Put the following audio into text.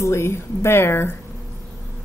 Bear.